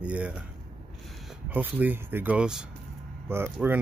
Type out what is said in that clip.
Yeah. Hopefully it goes, but we're gonna